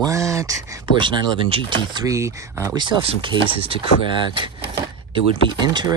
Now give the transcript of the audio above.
What? Porsche 911 GT3. We still have some cases to crack. It would be interesting.